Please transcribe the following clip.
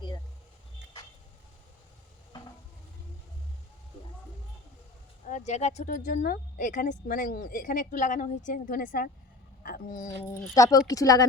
আর জায়গা ছোটোর জন্য এখানে মানে এখানে একটু লাগানো হয়েছে ধনে শাক, টপেও কিছু লাগানো।